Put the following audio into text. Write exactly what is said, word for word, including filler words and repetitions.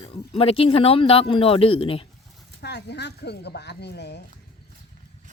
บ่ได้กินขนมดอกมันบ่ดื้อนี่ ผ้าสิห้าครึ่งกับบาทนี่แหละ